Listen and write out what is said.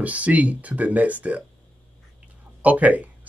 Proceed to the next step. Okay,